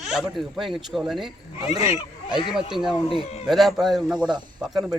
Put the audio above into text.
కాబట్టి ఉపయోగించుకోవాలని అందరూ ఐకమత్యంగా ఉండి భేదాభిప్రాయాలు ఉన్నా కూడా పక్కన పెట్టి.